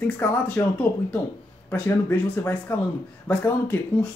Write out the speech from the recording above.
Tem que escalar até chegar no topo? Então, para chegar no beijo você vai escalando. Vai escalando o quê? Com os